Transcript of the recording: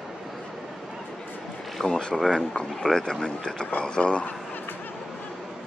Como se ven completamente tapado todo.